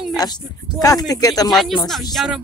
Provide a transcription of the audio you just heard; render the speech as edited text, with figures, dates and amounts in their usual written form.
А как ты к этому относишься?